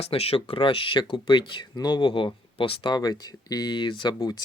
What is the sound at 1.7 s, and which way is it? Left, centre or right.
Speech, left.